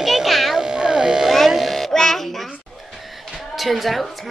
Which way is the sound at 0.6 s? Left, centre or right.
Centre.